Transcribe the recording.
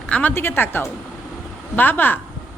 আমার দিকে তাকাও বাবা।